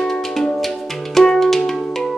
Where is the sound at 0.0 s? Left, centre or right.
Centre.